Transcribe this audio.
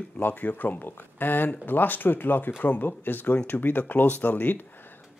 Lock your Chromebook. And the last way to lock your Chromebook is going to be the close the lid.